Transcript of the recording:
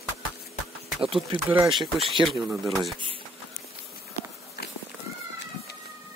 А тут підбираєш якусь херню на дорозі.